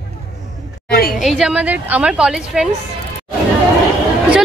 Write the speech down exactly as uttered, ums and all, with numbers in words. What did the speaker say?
এই যে আমাদের আমার কলেজ ফ্রেন্ডস।